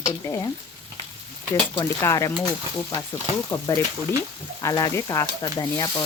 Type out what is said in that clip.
చేసుకోండి. కారము, ఉప్పు, పసుపు, కొబ్బరి పొడి, అలాగే కాస్త ధనియా.